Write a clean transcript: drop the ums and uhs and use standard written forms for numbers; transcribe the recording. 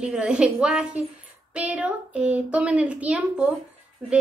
Libro de lenguaje, pero tomen el tiempo de